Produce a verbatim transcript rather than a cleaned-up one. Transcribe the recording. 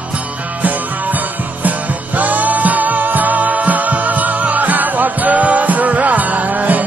Oh, how I love to ride.